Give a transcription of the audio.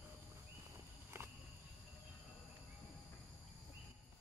(no speech)